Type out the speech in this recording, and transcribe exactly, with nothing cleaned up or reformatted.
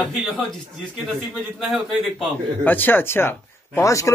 अभी जो जिस, जिसके नसीब में जितना है उतना ही देख पाओगे। अच्छा अच्छा, पाँच किलो।